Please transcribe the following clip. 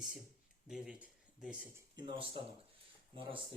8, 9, 10. І наостанок. На раз.